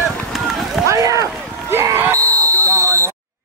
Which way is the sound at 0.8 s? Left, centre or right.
Right.